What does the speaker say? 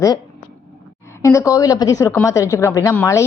இந்த கோவிலை பற்றி சுருக்கமாக தெரிஞ்சுக்கணும் அப்படின்னா, மலை